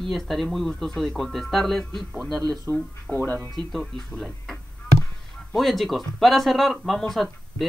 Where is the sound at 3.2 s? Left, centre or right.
Left.